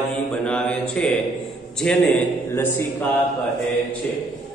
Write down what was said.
બનાવે છે, જેને લસિકા કહે છે.